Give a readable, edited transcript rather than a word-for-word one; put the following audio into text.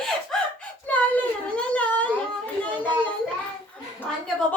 La la la la la la la la la. Anne baba.